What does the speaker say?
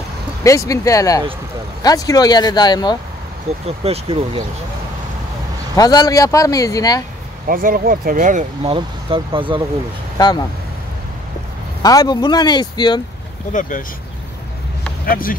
5000 TL. 5000 TL. Kaç kilo gelir dayım o? 45 kilo gelir. Pazarlık yapar mıyız yine? Pazarlık var tabii, her malın tabii pazarlık olur. Tamam. Abi buna ne istiyorsun? Bu da 5. Hepsi.